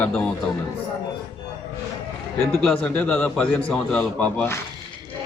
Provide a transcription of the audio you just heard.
అర్థమవుతా ఉన్నది. 10th class అంటే దాదాపు 15 సంవత్సరాల పాప.